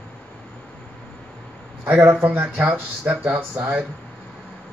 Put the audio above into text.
I got up from that couch, stepped outside.